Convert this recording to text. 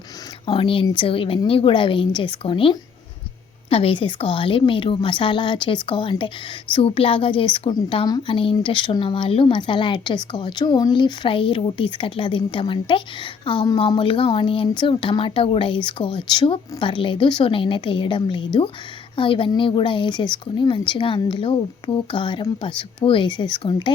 Onions ఇవన్నీ కూడా వేయించేసుకొని వేసేసుకోవాలి. మీరు మసాలా చేసుకో అంటే సూప్ లాగా చేసుకుంటాం అని ఇంట్రెస్ట్ ఉన్న వాళ్ళు మసాలా యాడ్ చేసుకోవచ్చు. ఓన్లీ ఫ్రై రోటీస్కి అట్లా తింటామంటే మామూలుగా ఆనియన్స్, టమాటా కూడా వేసుకోవచ్చు, పర్లేదు. సో నేనైతే వేయడం లేదు. ఇవన్నీ కూడా వేసేసుకొని మంచిగా అందులో ఉప్పు, కారం, పసుపు వేసేసుకుంటే.